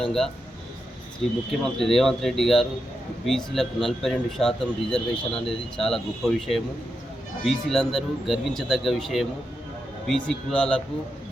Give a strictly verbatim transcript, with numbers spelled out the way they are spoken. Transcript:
శ్రీ ముఖ్యమంత్రి రేవంత్ రెడ్డి గారు బీసీలకు నలభై రెండు శాతం రిజర్వేషన్ అనేది చాలా గొప్ప విషయము. బీసీలందరూ గర్వించదగ్గ విషయము. బీసీ కులాలకు.